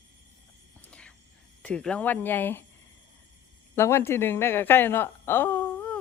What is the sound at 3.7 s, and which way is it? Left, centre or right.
A woman's voice, centre.